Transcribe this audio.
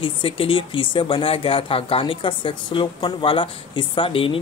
हिस्से के लिए फिर से बनाया गया था। गाने का सैक्सोफोन वाला हिस्सा डैनी।